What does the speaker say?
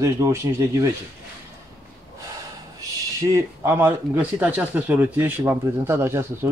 25 de ghivece. Și am găsit această soluție și v-am prezentat această soluție.